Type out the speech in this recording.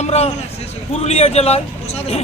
আমরা পুরুলিয়া জেলায়।